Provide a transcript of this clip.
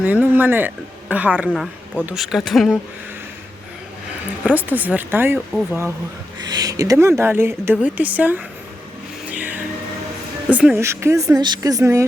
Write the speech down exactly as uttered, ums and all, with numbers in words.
Ну, в мене гарна подушка, тому просто звертаю увагу. Ідемо далі дивитися знижки, знижки, знижки.